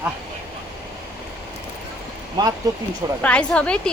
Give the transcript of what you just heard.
মাত্র 300 টাকা। প্রাইস হবে।